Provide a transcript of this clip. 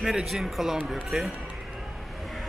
Medellin, Colombia, okay?